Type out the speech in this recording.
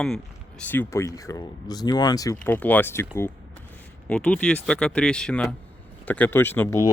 Сів, поїхав. З нюансів по пластику. Отут є така тріщина. Таке точно було.